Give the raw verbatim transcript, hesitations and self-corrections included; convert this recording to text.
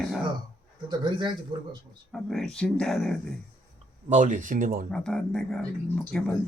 हा, त्यांच्या घरी जायचे पूर्वीपासून. आपले शिंदे आले होते. माऊली, शिंदे माऊली. आता नाही का मुख्यमंत्री.